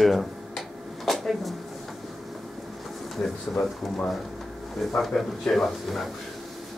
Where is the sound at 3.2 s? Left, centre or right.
Centre.